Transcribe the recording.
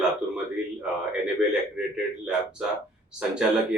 लातूरमधील NABL accredited लॅबचा संचालक.